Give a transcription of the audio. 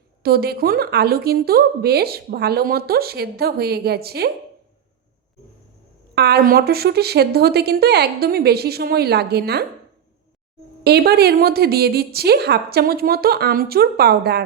তো দেখুন, আলু কিন্তু বেশ ভালো মতো সেদ্ধ হয়ে গেছে। আর মটরশুঁটি সেদ্ধ হতে কিন্তু একদমই বেশি সময় লাগে না। এবার এর মধ্যে দিয়ে দিচ্ছি হাফ চামচ মতো আমচুর পাউডার।